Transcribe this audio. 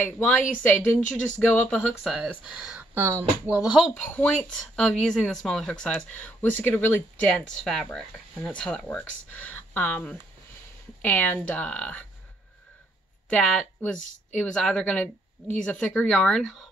Why you say, didn't you just go up a hook size? Well, the whole point of using the smaller hook size was to get a really dense fabric, and that's how that works. It was either going to use a thicker yarn.